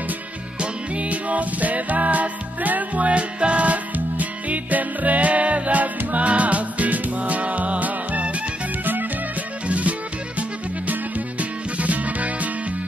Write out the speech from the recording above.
Conmigo te das tres vueltas y te enredas más y más.